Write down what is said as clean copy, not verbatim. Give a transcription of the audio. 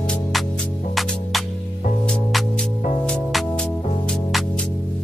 (no speech)